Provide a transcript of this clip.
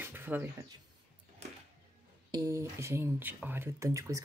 Pra falar a verdade. E, gente, olha o tanto de coisa.